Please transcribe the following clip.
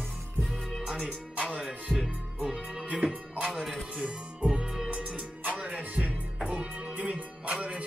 I need all of that shit. Ooh, give me all of that shit. Ooh, all of that shit. Ooh, give me all of that.